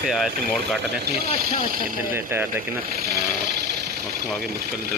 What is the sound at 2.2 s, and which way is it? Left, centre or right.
Speech, right.